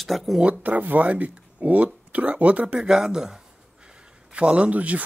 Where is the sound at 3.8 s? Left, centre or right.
Right.